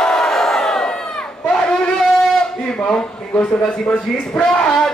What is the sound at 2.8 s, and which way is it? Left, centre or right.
Speech, left.